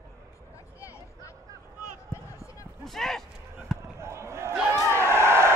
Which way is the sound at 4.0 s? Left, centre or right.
Right.